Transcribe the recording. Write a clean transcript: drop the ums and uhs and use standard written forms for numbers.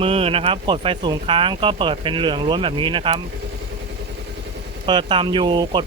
มือนะครับ กดไฟสูงค้างก็เปิดเป็นเหลืองล้วนแบบนี้นะครับ เปิดตามอยู่กด